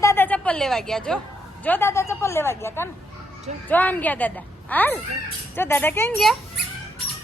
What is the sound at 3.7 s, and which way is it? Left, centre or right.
Child singing, centre.